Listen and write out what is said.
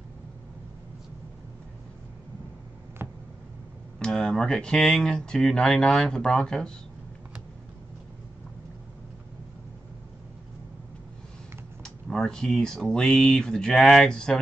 Marquette King, 299 for the Broncos. Marqise Lee for the Jags,